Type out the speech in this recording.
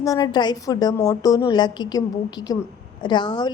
എന്ന് പറഞ്ഞാൽ dry food മോട്ടൂനും ലക്കിക്കും ബൂക്കിക്കും രാവിലെ.